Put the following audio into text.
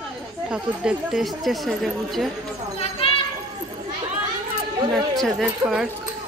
ঠাকুর দেখতে এসছে সেজে গুজে, বাচ্চাদের পার্ক।